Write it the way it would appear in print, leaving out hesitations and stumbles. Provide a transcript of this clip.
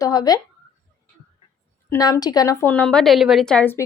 হবে। নাম, ঠিকানা, phone number, delivery charge.